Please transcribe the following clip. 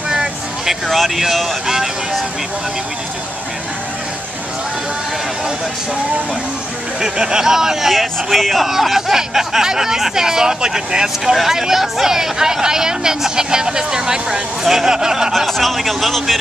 Works. Kicker Audio. I mean, it was. We just did the whole gamut. You're gonna have all that stuff in your life. Oh, no. Yes, we are. Okay, I will say. Off like a NASCAR I will say I am mentioning them because they're my friends. I'm selling a little bit.